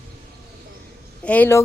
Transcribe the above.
এই লোক।